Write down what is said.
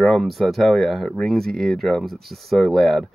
Drums, I tell you, it rings your eardrums. It's just so loud.